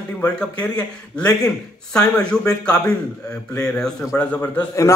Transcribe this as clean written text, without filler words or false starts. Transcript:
Team world cup खेल रही है, लेकिन साइम अयूब एक काबिल प्लेयर है, उसने बड़ा जबरदस्त।